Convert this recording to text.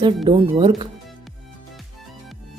That don't work.